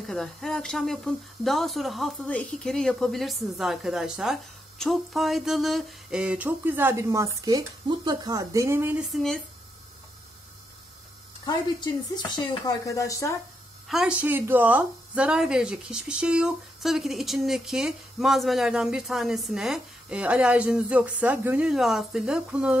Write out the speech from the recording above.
Kadar her akşam yapın. Daha sonra haftada 2 kere yapabilirsiniz arkadaşlar. Çok faydalı, çok güzel bir maske. Mutlaka denemelisiniz. Kaybedeceğiniz hiçbir şey yok arkadaşlar. Her şey doğal, zarar verecek hiçbir şey yok. Tabii ki de içindeki malzemelerden bir tanesine alerjiniz yoksa gönül rahatlığıyla kullanabilirsiniz.